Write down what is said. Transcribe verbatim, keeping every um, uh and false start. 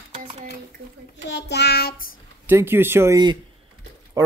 That's where you can put your Dad. Thank you, Shoei.